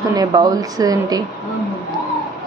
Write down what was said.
Bowls ఏంటి.